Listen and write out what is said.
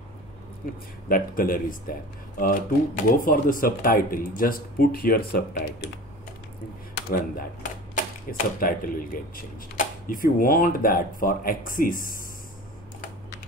That color is there. To go for the subtitle, just put here subtitle, run that. Okay, subtitle will get changed. If you want that for axis,